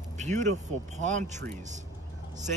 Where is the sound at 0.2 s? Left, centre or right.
Right.